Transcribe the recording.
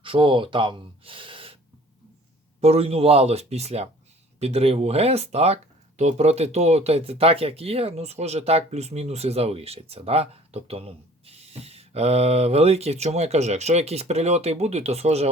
Що там поруйнувалось після підриву ГЕС, так? То проти того, так як є, ну, схоже, так плюс-мінус і залишиться. Да? Тобто, ну, великі, чому я кажу, якщо якісь прильоти будуть, то схоже.